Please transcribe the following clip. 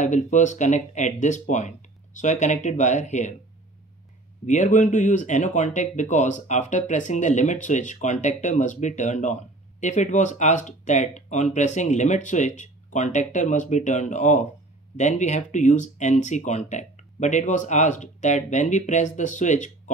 I will first connect at this point. So I connected wire here. We are going to use NO contact because after pressing the limit switch, contactor must be turned on. If it was asked that on pressing limit switch, contactor must be turned off, then we have to use NC contact. But it was asked that when we press the switch,